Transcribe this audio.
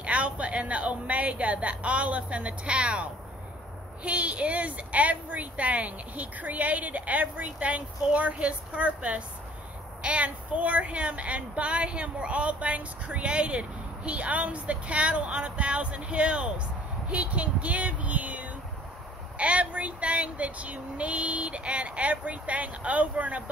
Alpha and the Omega, the Aleph and the Tau. He is everything. He created everything for his purpose, and for him and by him were all things created. He owns the cattle on 1,000 hills. He can give you everything that you need and everything over and above.